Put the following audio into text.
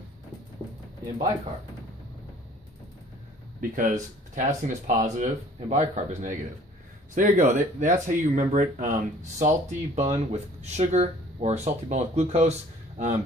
And bicarb. Because potassium is positive and bicarb is negative. So there you go. That's how you remember it. Salty bun with sugar or salty bun with glucose.